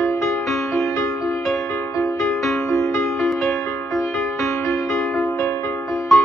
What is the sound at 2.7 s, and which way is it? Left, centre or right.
Music, left.